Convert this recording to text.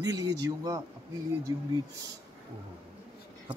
लिए जीऊंगा, अपने लिए जीऊंगी। ओहो।